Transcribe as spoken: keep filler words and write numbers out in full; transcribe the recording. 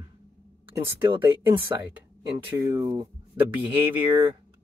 Instill the insight into the behavior.